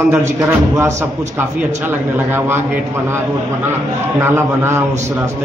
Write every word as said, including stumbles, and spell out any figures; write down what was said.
सौंदर्यीकरण हुआ, सब कुछ काफ़ी अच्छा लगने लगा। वहाँ गेट बना, रोड बना, नाला बना, उस रास्ते।